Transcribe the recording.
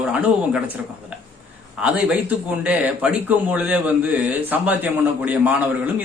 ஒரு அனுபவம் கிடைச்சிருக்கும். அதுல அதை வைத்துக்கொண்டே படிக்கும் பொழுதே வந்து சம்பாத்தியம் பண்ணக்கூடிய மாணவர்களும்.